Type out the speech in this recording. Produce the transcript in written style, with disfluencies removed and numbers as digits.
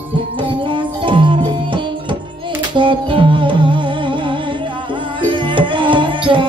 Lestari Toto.